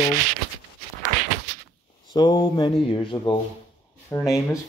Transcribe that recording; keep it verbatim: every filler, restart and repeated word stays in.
So many years ago. Her name is